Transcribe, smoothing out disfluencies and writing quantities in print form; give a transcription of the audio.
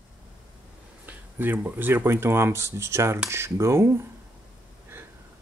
0.2 amps discharge go.